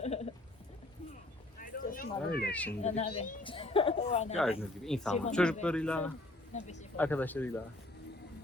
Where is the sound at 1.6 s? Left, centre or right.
Left.